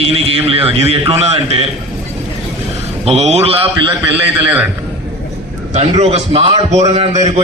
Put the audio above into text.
ఈయనకి ఏం లేదు. ఇది ఎట్లున్నదంటే, ఒక ఊర్లో పిల్లకి పెళ్ళి అయితే లేదంట. తండ్రి ఒక స్మార్ట్ పోరగాని దగ్గరికి.